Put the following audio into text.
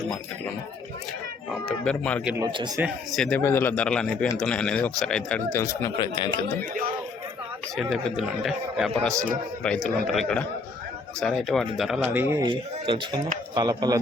మార్కెట్లోను పెబ్బేరు మార్కెట్లో వచ్చేసి సేద్యపెద్దుల ధరలు అనేటివి ఎంత ఉన్నాయి అనేది ఒకసారి అయితే అడిగి తెలుసుకునే ప్రయత్నం చేద్దాం. సేద్యపెద్దులు అంటే వ్యాపారస్తులు, రైతులు ఉంటారు ఇక్కడ. ఒకసారి అయితే వాటి ధరలు అడిగి తెలుసుకుందాం. పాల.